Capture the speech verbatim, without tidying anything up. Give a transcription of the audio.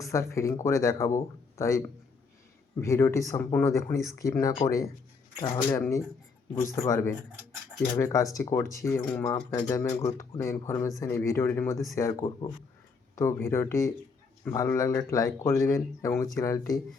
Mixer fitting করে দেখাবো, তাই ভিডিওটি সম্পূর্ণ দেখুন, স্কিপ না করে, তাহলে আপনি বুঝতে পারবেন কীভাবে কাজটি করছি এবং মাপ মেজারমেন্ট গুরুত্বপূর্ণ ইনফরমেশান এই ভিডিওটির মধ্যে শেয়ার করব। তো ভিডিওটি ভালো লাগলে একটা লাইক করে দেবেন এবং চ্যানেলটি।